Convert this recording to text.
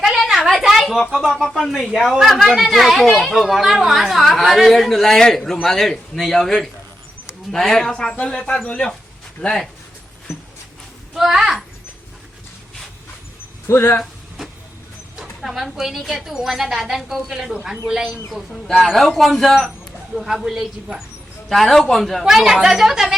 કલે નાવા જાય. જોકો બાપા પણ નહીં આવો. હવાના નાહે નહીં, મારો આનો આ ફરજ. હારું હેડ ને લાય હેડ, રૂમાલ હેડ, નહીં આવ હેડ. લાય હેડ. આ સાધન લેતા જો લ્યો. લાય. તો હા. શું છે? તમને કોઈ નહીં કહેતું, હું આના દાદાને કહું કે એટલે ડોહાને બોલાય એમ કહું છું. તારો કોમ છે? ડોહા બોલાય જીભા. તારો કોમ છે? કોઈ ના જજો તમે.